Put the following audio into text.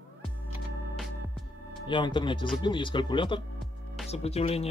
Я в интернете забил, есть калькулятор сопротивления.